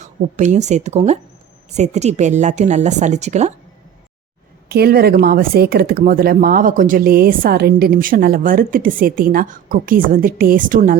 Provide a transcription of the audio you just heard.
உப்பையும் சேர்த்துக்கோங்க. சேர்த்துட்டு இப்போ எல்லாத்தையும் நல்லா சலிச்சுக்கலாம். கேழ்வரகு மாவை சேர்க்குறதுக்கு முதல்ல மாவை கொஞ்சம் லேசாக 2 நிமிஷம் நல்லா வறுத்துட்டு சேர்த்திங்கன்னா குக்கீஸ் வந்து டேஸ்ட்டும் நல்லா.